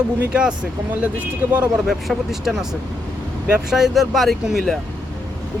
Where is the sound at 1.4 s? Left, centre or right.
Right.